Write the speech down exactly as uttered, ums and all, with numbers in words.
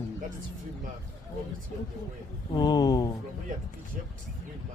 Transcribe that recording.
That is three months. When it's on the way. 어. From here to Egypt, three months.